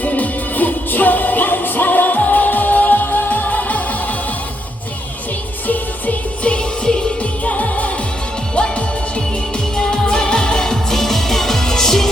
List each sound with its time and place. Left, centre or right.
0.0 s music: left
6.4 s music: left
7.2 s music: left; by 12.1 s centre